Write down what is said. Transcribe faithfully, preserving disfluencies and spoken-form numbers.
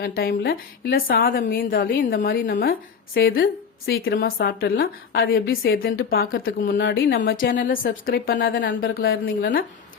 டைமில் இல்லை சாதம் மீந்தாலே இந்த மாதிரி நம்ம செய்து சீக்கிரமாக சாப்பிட்டுடலாம். அது எப்படி செய்யுதுன்ட்டு பார்க்கறதுக்கு முன்னாடி நம்ம சேனலை சப்ஸ்கிரைப் பண்ணாத நண்பர்களாக இருந்தீங்களன்னா.